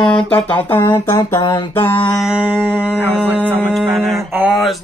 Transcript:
Dun, dun, dun, dun, dun, dun. That was so much better. Ours.